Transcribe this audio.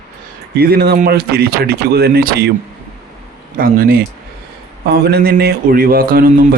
ഇതിന് നമ്മൾ തിരിച്ചടിക്കുക തന്നെ ചെയ്യും. അങ്ങനെ അവന് നിന്നെ ഒഴിവാക്കാനൊന്നും.